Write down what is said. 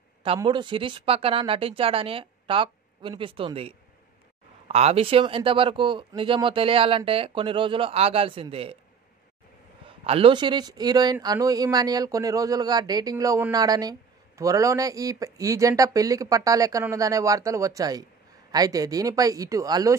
తమ్ముడు శిరీష్ పక్కన నటించాడని టాక్ వినిపిస్తుంది. ఆ విషయం ఎంతవరకు నిజమో తెలియాలంటే కొన్ని రోజులు ఆగాల్సిందే. అల్లు శిరీష్ హీరోయిన్ అను ఇమ్మాన్యుయేల్ కొన్ని రోజులుగా డేటింగ్లో ఉన్నాడని, త్వరలోనే ఈ జంట పెళ్లికి పట్టాలెక్కనున్నదనే వార్తలు వచ్చాయి. అయితే దీనిపై ఇటు అల్లు.